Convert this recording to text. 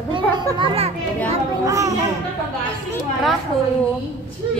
Mama. Ya. Rahu.